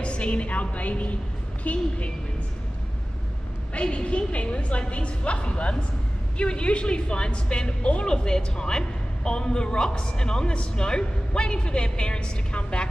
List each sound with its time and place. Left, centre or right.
0.0 s a woman's voice: left
3.7 s a woman's voice: left